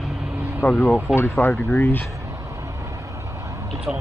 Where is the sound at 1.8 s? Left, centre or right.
Left.